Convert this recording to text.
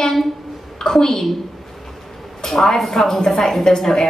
Queen. I have a problem with the fact that there's no air.